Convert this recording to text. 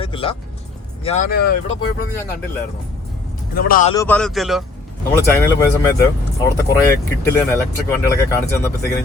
അറിയത്തില്ല. ഞാൻ ഇവിടെ പോയപ്പോഴൊന്നും ഞാൻ കണ്ടില്ലായിരുന്നു. നമ്മുടെ ആലുവ പാലം എത്തിയല്ലോ. നമ്മൾ ചൈനയിൽ പോയ സമയത്ത് അവിടുത്തെ കുറെ കിട്ടിലും ഇലക്ട്രിക് വണ്ടികളൊക്കെ കാണിച്ചു തന്നപ്പോഴത്തേക്കിനും.